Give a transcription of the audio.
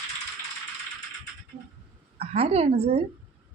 ആരാണിത്?